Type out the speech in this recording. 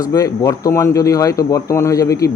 আসবে। বর্তমান যদি হয় তো বর্তমান হয়ে যাবে কি?